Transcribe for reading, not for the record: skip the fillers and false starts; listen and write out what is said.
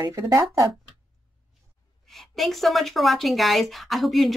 Ready for the bathtub. Thanks so much for watching, guys. I hope you enjoyed.